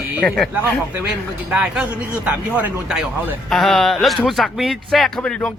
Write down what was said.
แล้วก็ของเซเว่นก็กินได้ ก็คือนี่คือสามยี่ห้อในดวงใจของเขาเลย แล้วชูศักดิ์มีแทรกเข้าไปในดวง